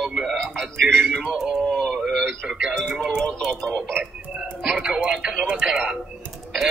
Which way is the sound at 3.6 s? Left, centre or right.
Centre.